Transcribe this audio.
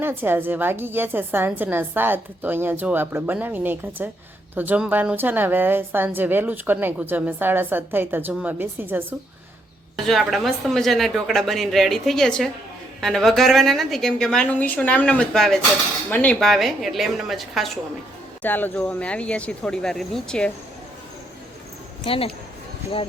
છે આજે વાગી ગયા છે સાંજના 7. તો અહીંયા જો આપણે બનાવી નાખ્યા છે. તો જમવાનું છે ને હવે સાંજે વહેલું જ કરી નાખ્યું છે. અમે 7:30 થઈ તો જમવા બેસી જશું. જો આપણા મસ્ત મજાના ઢોકળા બનીને રેડી થઈ ગયા છે અને વઘારવાના નથી, કેમ કે માનું મીશું નામનામ જ ભાવે છે, મને ભાવે એટલે એમનેમ જ ખાશું અમે. ચાલો, જો અમે આવી ગયા છીએ થોડી વાર નીચે, હે ને.